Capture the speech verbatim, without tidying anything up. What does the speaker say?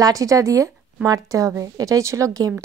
লাঠিটা দিয়ে মারতে হবে। এটাই ছিল গেম।